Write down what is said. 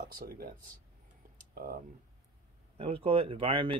Of events. I would call it environment.